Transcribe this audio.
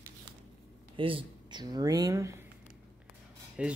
His dream.